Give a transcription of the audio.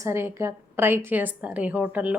సరిగ్గా ట్రై చేస్తారు ఈ హోటల్లో.